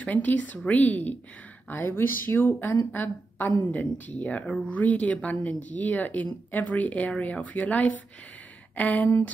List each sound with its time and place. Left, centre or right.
0.0 s a woman's voice: left